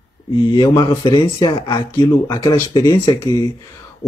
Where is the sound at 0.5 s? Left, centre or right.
Centre.